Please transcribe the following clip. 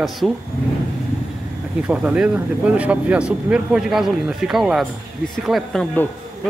Sul, aqui em Fortaleza. Depois do Shopping Via Sul, primeiro posto de gasolina, fica ao lado, bicicletando.